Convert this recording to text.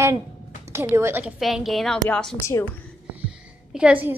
can do it, like a fan game. That would be awesome too. Because he's